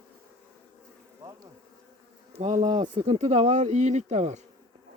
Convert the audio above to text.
Var mı? Vallahi sıkıntı da var, iyilik de var.